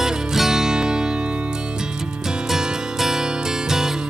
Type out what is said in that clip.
(no speech)